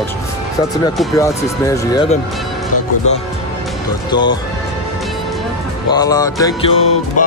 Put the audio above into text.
Sad sam ja kupio Aci Sneži jedan, tako da, to je to. Hvala, thank you, bye.